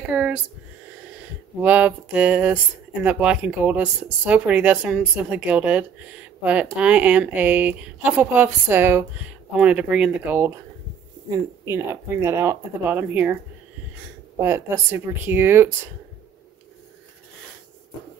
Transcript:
Stickers. Love this. And that black and gold is so pretty. That's from Simply Gilded. But I am a Hufflepuff, so I wanted to bring in the gold and, you know, bring that out at the bottom here. But that's super cute.